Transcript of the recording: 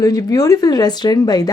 ಒಂಜಿ beautiful restaurant ಬೈದ.